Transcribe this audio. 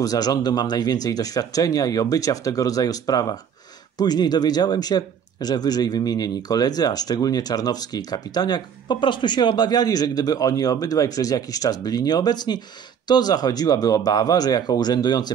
Zarządu mam najwięcej doświadczenia i obycia w tego rodzaju sprawach. Później dowiedziałem się, że wyżej wymienieni koledzy, a szczególnie Czarnowski i Kapitaniak, po prostu się obawiali, że gdyby oni obydwaj przez jakiś czas byli nieobecni, to zachodziłaby obawa, że jako urzędujący